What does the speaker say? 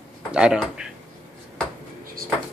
I don't.